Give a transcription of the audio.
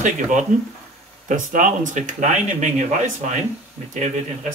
Geworden, dass da unsere kleine Menge Weißwein, mit der wir den Rest